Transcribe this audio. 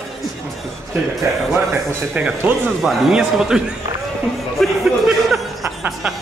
Chega, Teco. Agora, Teco, você pega todas as balinhas que eu vou terminar.